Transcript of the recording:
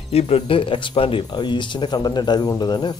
ഈ bread expand ചെയ്യും. ആ ഈസ്റ്റിന്റെ കണ്ടന്റ് ഉണ്ടായത് കൊണ്ട് തന്നെ.